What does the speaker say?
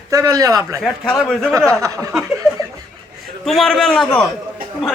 তে বেল নিয়ে লাভ নাই। পেট খারাপ হয়েছে বলে। তোমার বেল না তো। তোমার।